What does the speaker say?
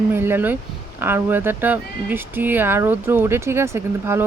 মেললা লই। আর ওয়েদারটা বৃষ্টি আর রৌদ্র উঠে ঠিক আছে, কিন্তু ভালো।